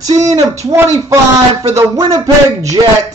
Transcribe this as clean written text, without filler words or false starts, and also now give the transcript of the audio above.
13 of 25 for the Winnipeg Jets.